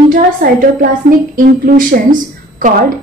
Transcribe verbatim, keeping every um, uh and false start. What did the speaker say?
Intracytoplasmic inclusions called